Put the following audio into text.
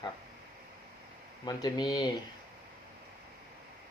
ครับ มันจะมี